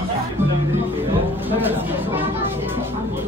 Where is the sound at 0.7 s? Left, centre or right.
Centre.